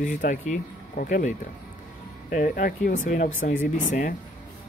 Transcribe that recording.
Digitar aqui qualquer letra. Aqui você vem na opção exibir senha.